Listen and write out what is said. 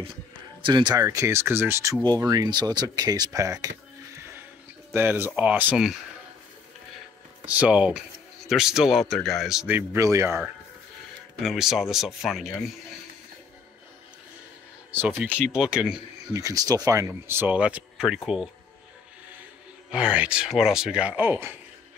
It's an entire case because there's two Wolverines, so it's a case pack. That is awesome. So they're still out there, guys. They really are. And then we saw this up front again. So if you keep looking, you can still find them. So that's pretty cool. All right, what else we got? Oh,